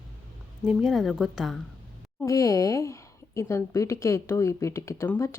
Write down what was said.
ನಿಮಗೇನಾದರೂ ಗೊತ್ತಾ? ನಿಮಗೆ ಇದೊಂದು ಪೀಠಿಕೆ ಇತ್ತು. ಈ ಪೀಠಿಕೆ ತುಂಬ.